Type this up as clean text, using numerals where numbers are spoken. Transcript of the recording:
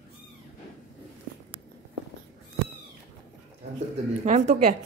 Ngantuk tadi. Ngantuk ya?